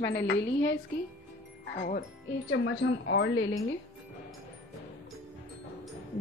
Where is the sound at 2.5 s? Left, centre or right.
Left.